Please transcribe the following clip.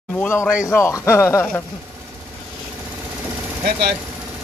Hmuhnawm rei zawk. Hetai.